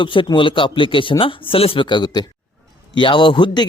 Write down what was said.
Website ಮೂಲಕ application ಸಲ್ಲಿಸಬೇಕಾಗುತ್ತೆ. ಯಾವ ಹುದ್ದೆಗೆ?